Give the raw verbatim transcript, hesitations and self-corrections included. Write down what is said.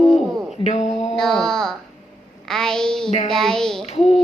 ดอ ดอ ไอ ได ได ผู้